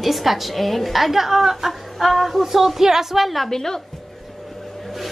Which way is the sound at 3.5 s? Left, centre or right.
Centre.